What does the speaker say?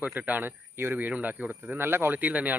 ഇട്ടിട്ടാണ് ഈ ഒരു വീട് ഉണ്ടാക്കി കൊടുത്തത്. നല്ല ക്വാളിറ്റിയിൽ തന്നെയാണ്.